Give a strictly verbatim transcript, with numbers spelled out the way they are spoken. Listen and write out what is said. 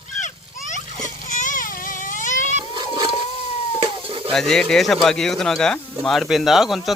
అది డేస బాగా గీగుతున్నాక మాడిపోయిందా కొంచెం.